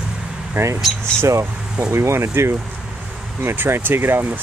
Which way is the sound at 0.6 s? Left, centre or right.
Right.